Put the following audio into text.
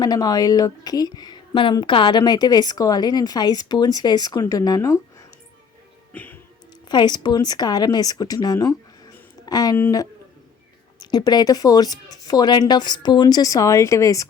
మనం ఆయిల్లోకి మనం కారం అయితే వేసుకోవాలి. నేను 5 స్పూన్స్ వేసుకుంటున్నాను. 5 స్పూన్స్ కారం వేసుకుంటున్నాను. అండ్ ఇప్పుడైతే 4.5 స్పూన్స్ సాల్ట్ వేసుకుంటున్నాను.